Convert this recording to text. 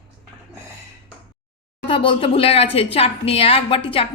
কথা বলতে ভুলে গেছে, চাটনি, এক বাটি চাটনি।